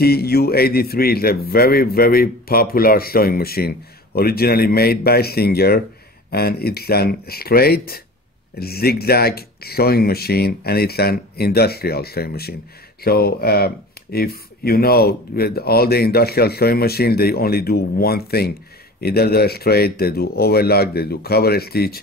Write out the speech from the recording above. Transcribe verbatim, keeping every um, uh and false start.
T U eighty-three is a very, very popular sewing machine, originally made by Singer, and it's a straight zigzag sewing machine, and it's an industrial sewing machine. So, uh, if you know, with all the industrial sewing machines, they only do one thing. Either they're straight, they do overlock, they do cover stitch.